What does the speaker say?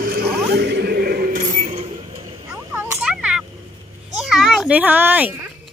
Con cá mập. Đi thôi. Đi thôi.